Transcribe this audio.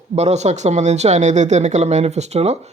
భరోసాకు సంబంధించి ఆయన ఏదైతే ఎన్నికల మేనిఫెస్టోలో